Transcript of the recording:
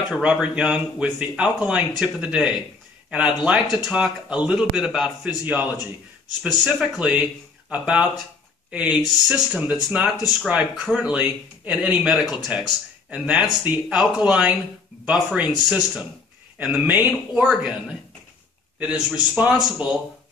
Dr. Robert Young with the Alkaline Tip of the Day, and I'd like to talk a little bit about physiology, specifically about a system that's not described currently in any medical text, and that's the alkaline buffering system. And the main organ that is responsible